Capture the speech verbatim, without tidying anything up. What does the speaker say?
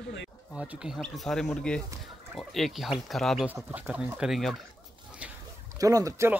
आ चुके हैं अपने सारे मुर्गे और एक ही हालत ख़राब है, उसका कुछ करने करेंगे अब। चलो अंदर चलो।